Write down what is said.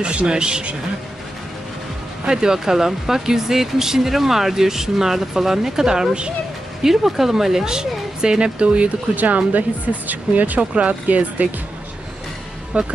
Düşmüş. Hadi bakalım. Bak %70 indirim var diyor şunlarda falan. Ne kadarmış? Yürü bakalım Aliş. Zeynep de uyudu kucağımda. Hiç ses çıkmıyor. Çok rahat gezdik.